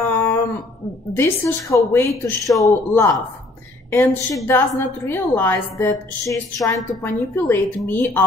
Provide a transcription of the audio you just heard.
this is her way to show love. And she does not realize that she is trying to manipulate me,